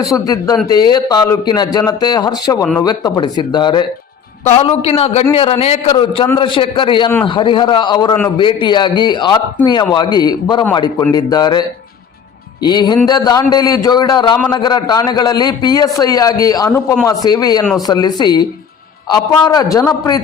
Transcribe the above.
ಸುತ್ತಿದ್ದಂತೆಯೇ ತಾಲೂಕಿನ ಜನತೆ ಹರ್ಷವನ್ನು ವ್ಯಕ್ತಪಡಿಸಿದ್ದಾರೆ. ತಾಲೂಕಿನ ಗಣ್ಯರನೇಕರು ಚಂದ್ರಶೇಖರ್ ಎನ್ ಹರಿಹರ ಅವರನ್ನು ಭೇಟಿಯಾಗಿ ಆತ್ಮೀಯವಾಗಿ ಬರಮಾಡಿಕೊಂಡಿದ್ದಾರೆ. ಈ ಹಿಂದೆ ದಾಂಡೇಲಿ, ಜೋಯಿಡಾ, ರಾಮನಗರ ಠಾಣೆಗಳಲ್ಲಿ ಪಿಎಸ್ಐ ಆಗಿ ಅನುಪಮ ಸೇವೆಯನ್ನು ಸಲ್ಲಿಸಿ ಅಪಾರ ಜನಪ್ರೀತಿ.